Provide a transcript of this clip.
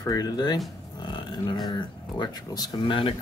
For you today in our electrical schematic.